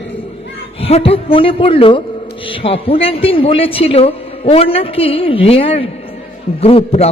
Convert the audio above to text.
হঠাৎ মনে পড়ল স্বপন একদিন বলেছিল ওর নাকি রেয়ার গ্রুপ।